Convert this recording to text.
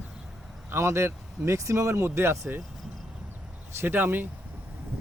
আমাদের ম্যাক্সিমামের মধ্যে আছে, সেটা আমি।